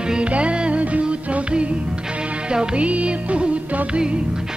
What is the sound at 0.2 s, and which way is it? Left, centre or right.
Music, right.